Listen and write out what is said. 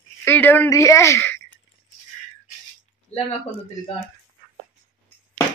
Video बन रही है। ले मैं खोलूं तेरी गांठ।